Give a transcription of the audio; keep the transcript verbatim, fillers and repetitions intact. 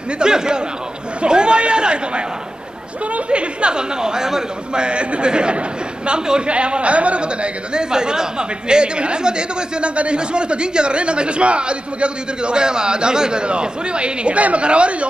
ネタ間違うな。それお前やないかお前は。人のせいにすなそんなもん。謝るともすまへん。なんで俺が謝らない。謝ることないけどね。まあそうやけど。まあ別にえー、でも広島ってええとこですよ。なんかね、広島の人元気やからね。なんか広島いつも逆で言うてるけど、岡山ダメだけど。いやそれはええねんけど。岡山から悪いよ。